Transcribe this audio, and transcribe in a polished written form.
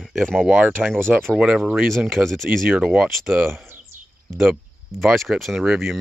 If my wire tangles up for whatever reason, because it's easier to watch the vice grips in the rearview.